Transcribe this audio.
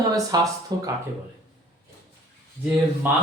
হবে স্বাস্থ্য কাকে বলে, যে।